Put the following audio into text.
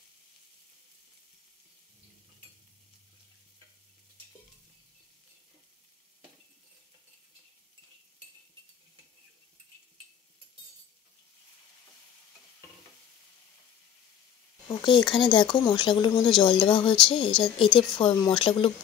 ওকে, এখানে দেখো মশলাগুলোর মধ্যে জল দেওয়া হয়েছে। এতে মশলাগুলো।